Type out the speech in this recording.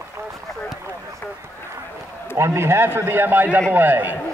On behalf of the MIAA,